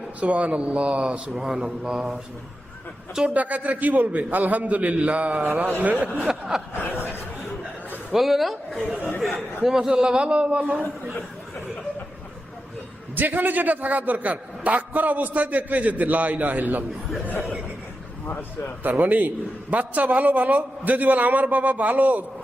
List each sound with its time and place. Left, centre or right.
0.2 s a man's voice: right
1.4 s a sound: centre
3.2 s a man's voice: right
6.2 s a sound: centre
6.7 s speech: left
8.1 s speech: centre
9.7 s a man's voice: centre; by 11.1 s right
13.1 s a man's voice: right
18.8 s a man's voice: right